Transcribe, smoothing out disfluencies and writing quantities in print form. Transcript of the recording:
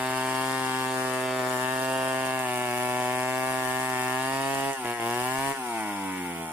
(no speech)